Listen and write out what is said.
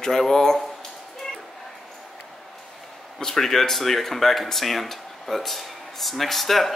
Drywall looks pretty good, so they got to come back and sand, but it's the next step.